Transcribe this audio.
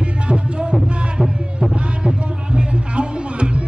Dilangsungkan dan Koramil Kauman.